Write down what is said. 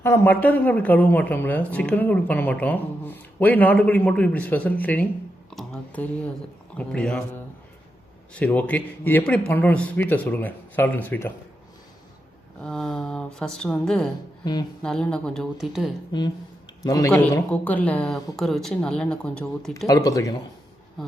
ஆனால் மட்டனுக்கு அப்படி கழுவ மாட்டோம்ல, சிக்கனுக்கு அப்படி பண்ண மாட்டோம். ஒய் நாட்டுக்கோழி மட்டும் இப்படி ஸ்பெஷல் ட்ரைனிங்? அது தெரியாது. அப்படியா? சரி, ஓகே. இது எப்படி பண்ணுறோன்னு ஸ்வீட்டாக சொல்லுங்கள், சால்ட் அண்ட் ஸ்வீட்டாக. ஃபஸ்ட்டு வந்து நல்லெண்ணெய் கொஞ்சம் ஊற்றிட்டு நல்லா நெய் ஊற்றணும். குக்கர் வச்சு நல்லெண்ணெய் கொஞ்சம் ஊற்றிட்டு அடுப்பை வைக்கணும்.